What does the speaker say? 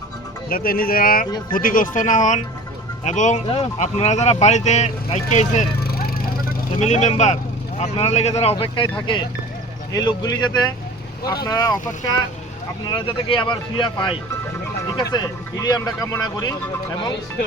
যাতে নিজেরা ক্ষতিগ্রস্ত না হন এবং আপনারা যারা বাড়িতে রাইখে আইছেন ফ্যামিলি মেম্বার, আপনারা লেগে যারা অপেক্ষায় থাকে, এই লোকগুলি যাতে আপনারা অপেক্ষা, আপনারা যাতে কি আবার ফিরা পায়, ঠিক আছে, এটাই আমরা কামনা করি। এবং